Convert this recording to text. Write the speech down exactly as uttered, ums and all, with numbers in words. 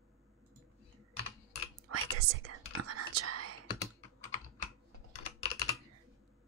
Wait a second, I'm gonna try.